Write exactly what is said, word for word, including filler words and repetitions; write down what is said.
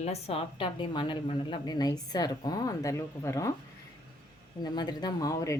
நல்லா சாஃப்டாக அப்படியே மணல் மணல் அப்படியே நைஸாக இருக்கும். அந்த அளவுக்கு வரும். இந்த மாதிரி தான் மாவு ரெடி.